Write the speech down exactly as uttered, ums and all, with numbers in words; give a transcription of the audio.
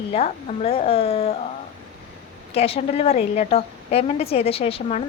ഇല്ല, നമ്മൾ cash on delivery ഇല്ല കേട്ടോ. പേയ്മെൻറ്റ് ചെയ്ത ശേഷമാണ്.